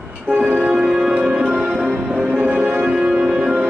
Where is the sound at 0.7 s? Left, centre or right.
Centre.